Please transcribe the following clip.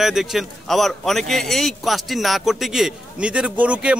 দেখছেন। আবার অনেকে এই কাজটি না করতে গিয়ে নিজের গরুকে।